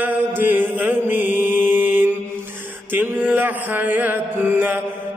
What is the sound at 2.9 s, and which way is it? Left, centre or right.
Music, right.